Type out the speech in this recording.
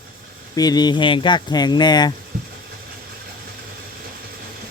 ปีนี้แห้งคักแห้งแน่